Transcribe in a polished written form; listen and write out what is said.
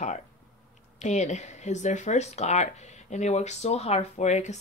And it's their first card, and they worked so hard for it because